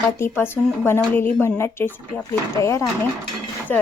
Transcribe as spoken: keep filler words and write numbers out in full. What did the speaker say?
चपातीपासून बनवलेली भन्नाट रेसिपी आपली तयार आहे.